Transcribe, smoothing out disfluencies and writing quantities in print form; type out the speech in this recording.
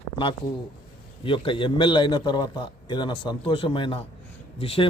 నాకు ఈ యొక్క ఎమ్మెల్యే అయిన తర్వాత ఏదైనా సంతోషమైన విషయం.